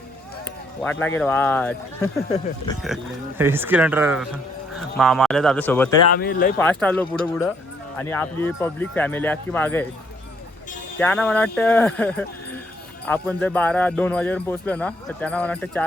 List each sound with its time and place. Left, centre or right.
0.8 s speech: centre
6.1 s speech: left
6.6 s speech: centre
10.9 s speech: centre